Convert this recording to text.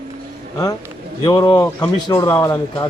ఎవరో కమిషనర్ రావాలని కాదు.